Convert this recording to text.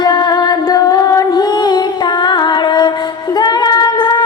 दोन्ही टाळ गळा.